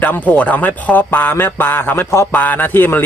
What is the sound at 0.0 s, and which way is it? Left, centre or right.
A man's voice, left.